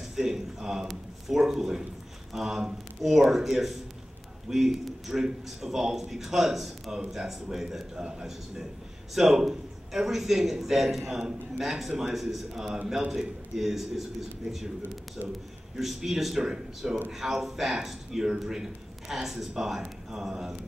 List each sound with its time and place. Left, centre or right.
0.0 s a man's voice: centre
15.8 s a man's voice: centre